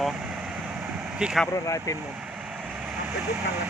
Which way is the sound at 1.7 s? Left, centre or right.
Left.